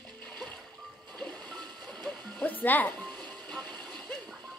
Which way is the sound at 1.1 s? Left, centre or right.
Centre.